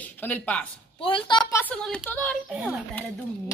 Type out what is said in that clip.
Quando ele passa. Porra, ele tava passando ali toda hora empinando. É, era do.